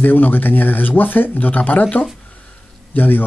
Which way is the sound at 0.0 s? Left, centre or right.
Left.